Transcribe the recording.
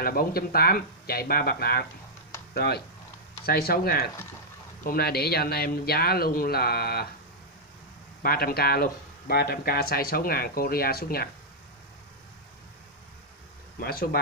Là 4.8, chạy 3 bạc đạn. Rồi, size 6.000. Hôm nay để cho anh em giá luôn là 300k luôn. 300k size 6.000 Korea xuất Nhật. Mã số 3.